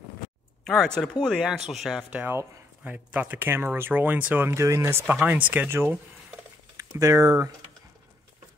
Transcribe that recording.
Alright, so to pull the axle shaft out, I thought the camera was rolling, so I'm doing this behind schedule. They're